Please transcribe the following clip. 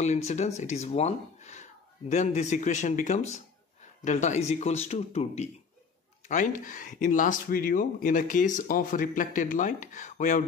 Incidence, it is 1. Then this equation becomes delta is equals to 2t. And in last video, in a case of reflected light, we have